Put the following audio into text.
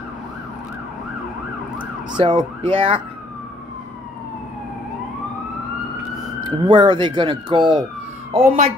So, yeah. Where are they going to go? Oh my